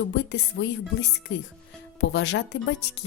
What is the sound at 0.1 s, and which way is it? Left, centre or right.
Speech, left.